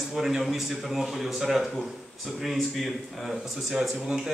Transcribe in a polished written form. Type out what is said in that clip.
Створення в місті Тернополі осередку Всеукраїнської асоціації волонтерів.